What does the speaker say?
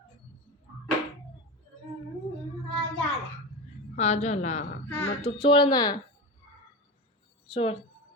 हा झाला. हा झाला. मग तू चोळ ना, चोळ.